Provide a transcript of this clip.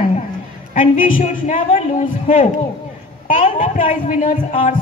Time, and we should never lose hope. All the prize winners are